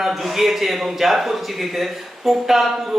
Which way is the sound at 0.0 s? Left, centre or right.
Centre.